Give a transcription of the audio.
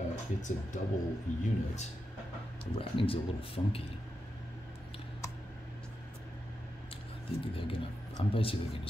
It's a double unit. The routing's a little funky. I think I'm basically gonna